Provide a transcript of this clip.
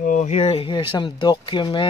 So here's some documents.